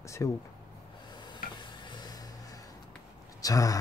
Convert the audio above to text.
세우고. 자,